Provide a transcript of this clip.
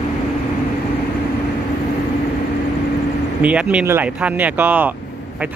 มีแอดมินหลายๆท่านเนี่ยก็ไป